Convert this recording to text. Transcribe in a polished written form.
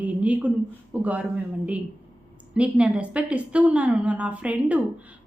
నీకు నువ్వు గౌరవం ఇవ్వండి. నీకు నేను రెస్పెక్ట్ ఇస్తూ ఉన్నాను, నువ్వు నా ఫ్రెండు.